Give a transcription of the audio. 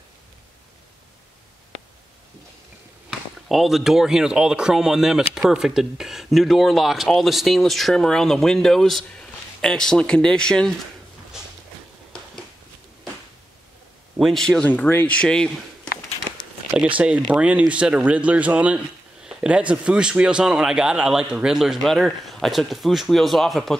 All the door handles, all the chrome on them is perfect. The new door locks, all the stainless trim around the windows, excellent condition. Windshield's in great shape. Like I say, a brand new set of Riddlers on it. It had some Foose wheels on it when I got it. I like the Riddlers better. I took the Foose wheels off. I put